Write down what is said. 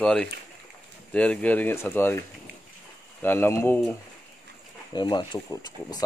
Hari. RM3 satu hari. Dan lembu memang cukup-cukup besar.